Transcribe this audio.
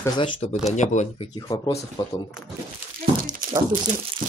Сказать, чтобы, да, не было никаких вопросов потом. Здравствуйте.